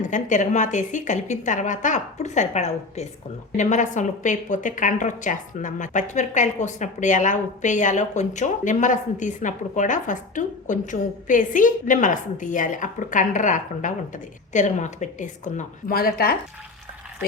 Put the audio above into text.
అందుకని తిరగమాతేసి కలిపిన తర్వాత అప్పుడు సరిపడా ఉప్పు వేసుకుందాం. నిమ్మరసంలో ఉప్పు వేయకపోతే కండ్ర వచ్చేస్తుందమ్మా. పచ్చిమిరపకాయలు కోసినప్పుడు ఎలా ఉప్పు వేయాలో కొంచెం నిమ్మరసం తీసినప్పుడు కూడా ఫస్ట్ కొంచెం ఉప్పేసి నిమ్మరసం తీయాలి, అప్పుడు కండ్ర రాకుండా ఉంటుంది. తిరగమాత పెట్టేసుకుందాం. మొదట.